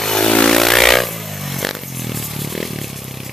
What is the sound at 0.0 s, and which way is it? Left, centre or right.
Vehicle, centre.